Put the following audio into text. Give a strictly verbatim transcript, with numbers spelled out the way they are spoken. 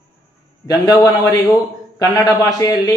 ಗಂಗವ್ವನವರಿಗೂ ಕನ್ನಡ ಭಾಷೆಯಲ್ಲಿ.